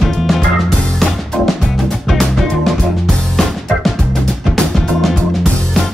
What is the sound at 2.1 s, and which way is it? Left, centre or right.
Music, centre.